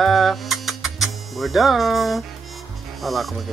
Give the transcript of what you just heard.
Gordão. Olha lá como que